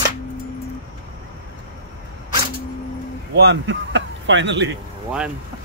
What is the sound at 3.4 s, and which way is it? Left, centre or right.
Speech, right.